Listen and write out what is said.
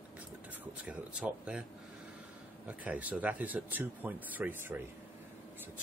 It's a bit difficult to get at the top there. Okay, so that is at 2.33. So